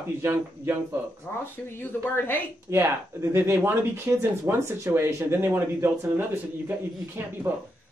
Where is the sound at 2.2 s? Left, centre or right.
Left.